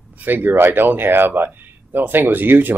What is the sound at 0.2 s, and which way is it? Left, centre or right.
Speech, right.